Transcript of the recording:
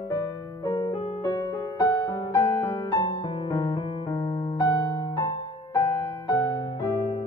(no speech)